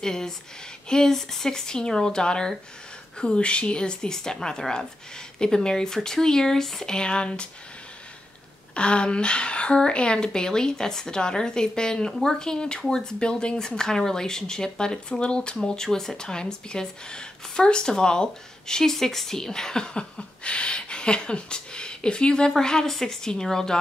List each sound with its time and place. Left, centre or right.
0.0 s speech: centre
8.7 s speech: left